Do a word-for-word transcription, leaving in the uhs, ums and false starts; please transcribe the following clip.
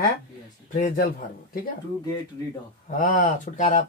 है? Yes. Phrasal verb, ठीक है। To get rid of. हाँ, छुटकारा।